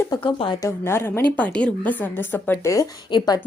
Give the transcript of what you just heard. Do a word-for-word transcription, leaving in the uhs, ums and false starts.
பக்கம் பார்த்தோம்னா ரமணி பாட்டி ரொம்ப சந்தோஷப்பட்டு, ஏ.